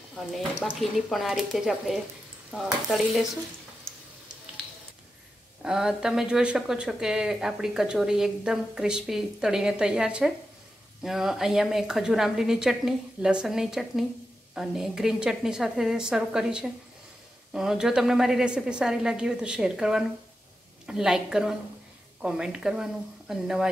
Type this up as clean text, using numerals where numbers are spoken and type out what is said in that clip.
અને બાકીની પણ આ રીતે જ આપણે તળી લેશું. તમે જોઈ શકો છો કે આપણી કચોરી એકદમ ક્રિસ્પી તળીને તૈયાર છે. અહીંયા મેં ખજૂર આંબલીની ચટણી, લસણની ચટણી અને ગ્રીન ચટણી સાથે સર્વ કરી છે. જો તમને મારી રેસીપી સારી લાગી હોય તો શેર કરવાનું, લાઈક કરવાનું, કોમેન્ટ કરવાનું અને નવા